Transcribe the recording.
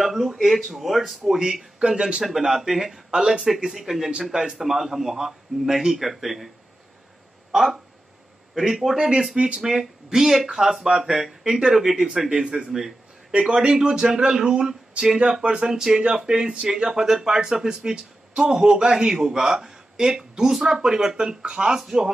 WH words को ही conjunction बनाते हैं, अलग से किसी कंजंक्शन का इस्तेमाल हम वहां नहीं करते हैं। अब रिपोर्टेड स्पीच में भी एक खास बात है इंटरोगेटिव सेंटेंसेस में, according to general rule change of person, change of tense, change of other parts of speech तो होगा ही होगा। एक दूसरा परिवर्तन खास जो हम